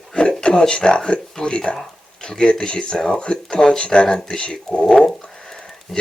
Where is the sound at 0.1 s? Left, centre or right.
Left.